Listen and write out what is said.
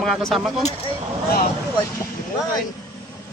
Mga kasama ko.